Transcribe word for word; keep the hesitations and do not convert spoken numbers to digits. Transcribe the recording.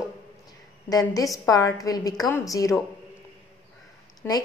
Then this part will become zero. Next.